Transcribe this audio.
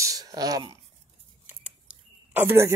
I feel like.